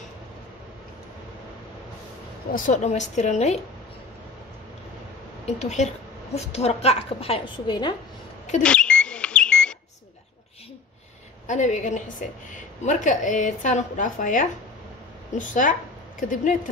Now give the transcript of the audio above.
Waa soo dhamaystiranay. Intuu xir hufta hore qaaca ka baxaya u sugaynaa kadib. Bismillahi raxmaan raxiim, anaba iga nixisay. Marka saanaan ku dhaafayaa nus saac kadibna.